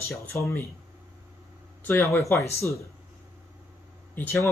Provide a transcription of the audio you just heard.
小聪明，这样会坏事的。你千万。